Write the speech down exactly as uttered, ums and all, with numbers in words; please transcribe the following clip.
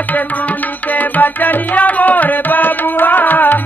के मानी के बचनिया मोरे बाबुआ।